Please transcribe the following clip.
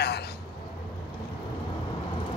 All.